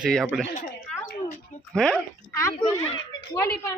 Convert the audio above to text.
છીએ આપણે. હે.